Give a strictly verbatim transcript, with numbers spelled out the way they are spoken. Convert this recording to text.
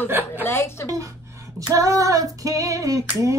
Relax. Just kidding.